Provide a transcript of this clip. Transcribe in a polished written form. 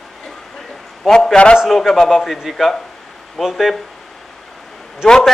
बहुत प्यारा श्लोक है बाबा फरीद जी का। बोलते जो।